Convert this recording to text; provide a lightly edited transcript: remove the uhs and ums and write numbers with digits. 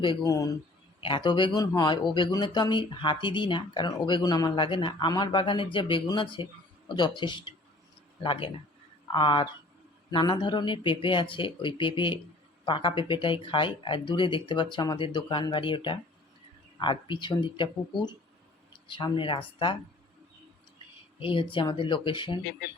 বেগুন, এত বেগুন হয়, ও বেগুনে তো আমি হাতই দিই না, কারণ ও বেগুন আমার লাগে না। আমার বাগানের যে বেগুন আছে ও যথেষ্ট, লাগে না। আর নানা ধরনের পেঁপে আছে, ওই পেঁপে পাকা পেঁপেটাই খাই। আর দূরে দেখতে পাচ্ছ আমাদের দোকান বাড়ি ওটা, আর পিছন দিকটা পুকুর, সামনে রাস্তা। এই হচ্ছে আমাদের লোকেশন।